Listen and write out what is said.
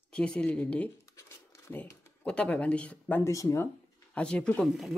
DS112 네, 꽃다발 만드시면 아주 예쁠 겁니다.